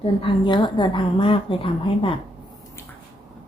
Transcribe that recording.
เดินทางเยอะเดินทางมากเลยทำให้แบบ